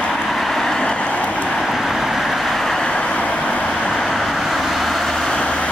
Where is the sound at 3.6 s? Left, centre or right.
Centre.